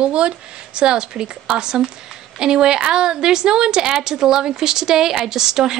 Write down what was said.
Wood, so that was pretty awesome. Anyway, there's no one to add to the Loving Fish today. I just don't have